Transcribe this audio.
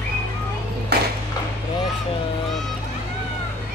Presyo.